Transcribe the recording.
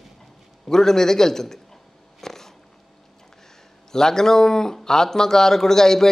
గురుడి మీదకి వెళ్తుంది. లగ్నం ఆత్మకారకుడిగా అయిపోయాడు.